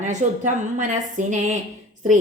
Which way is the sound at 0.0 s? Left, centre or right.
Right.